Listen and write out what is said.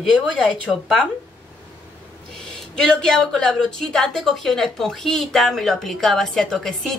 Llevo ya hecho pan. Yo lo que hago con la brochita, antes cogía una esponjita, me lo aplicaba así a toquecito.